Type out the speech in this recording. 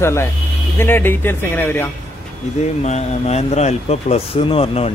അല്ലേ? ഇതിന്റെ ഡീറ്റെയിൽസ് എങ്ങനെ വരിക? ഇത് മഹേന്ദ്ര അൽഫ പ്ലസ് എന്ന് പറഞ്ഞ.